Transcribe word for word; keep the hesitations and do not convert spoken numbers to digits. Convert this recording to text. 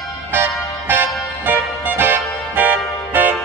(no speech)